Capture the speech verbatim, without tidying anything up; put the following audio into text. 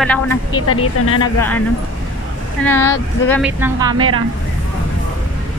Wala akong nakikita dito na nag-ano, na nagagamit ng camera.